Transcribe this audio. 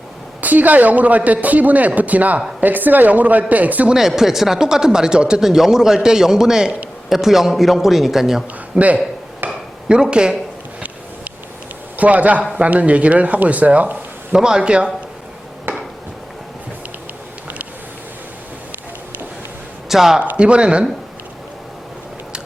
T가 0으로 갈 때 t분의 ft나 x가 0으로 갈 때 x분의 fx나 똑같은 말이죠. 어쨌든 0으로 갈 때 0분의 f0 이런 꼴이니까요. 네, 이렇게 구하자라는 얘기를 하고 있어요. 넘어갈게요. 자, 이번에는